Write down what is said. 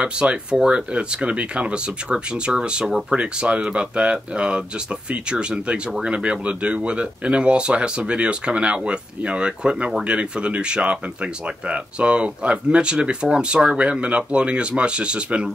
Website for it. It's going to be kind of a subscription service, so we're pretty excited about that, just the features and things that we're going to be able to do with it. And then we'll also have some videos coming out with, you know, equipment we're getting for the new shop and things like that. So I've mentioned it before. I'm sorry we haven't been uploading as much. It's just been